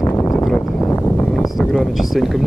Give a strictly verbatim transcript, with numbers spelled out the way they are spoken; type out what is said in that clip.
Тетрадь. В инстаграме частенько.